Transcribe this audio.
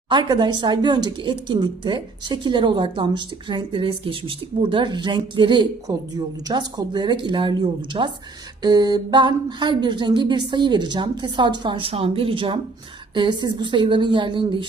Arkadaşlar, bir önceki etkinlikte şekillere odaklanmıştık, renkleri es geçmiştik. Burada renkleri kodluyor olacağız. Kodlayarak ilerliyor olacağız. Ben her bir renge bir sayı vereceğim. Tesadüfen şu an vereceğim. Siz bu sayıların yerlerini